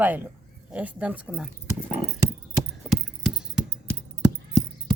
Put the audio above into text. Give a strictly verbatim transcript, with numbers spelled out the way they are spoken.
వేసి దంచుకుందాం.